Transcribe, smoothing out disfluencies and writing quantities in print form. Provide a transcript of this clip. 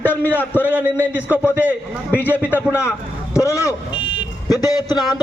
మీద త్వరగా నిర్ణయం తీసుకోకపోతే బీజేపీ తరఫున త్వరలో పెద్ద ఎత్తున.